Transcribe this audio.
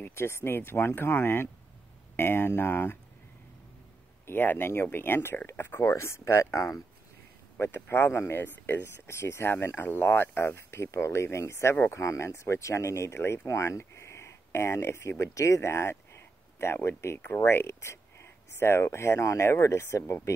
Just needs one comment, and yeah, and then you'll be entered, of course. But what the problem is, is she's having a lot of people leaving several comments, which you only need to leave one. And if you would do that, that would be great. So head on over to Syble B.